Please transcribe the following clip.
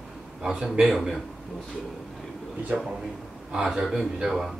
好像没有没有。比较黄。啊，小便比较黄。